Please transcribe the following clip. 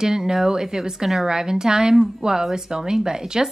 Didn't know if it was gonna arrive in time while I was filming, but it just